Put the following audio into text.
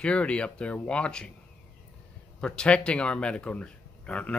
Security up there watching, protecting our medical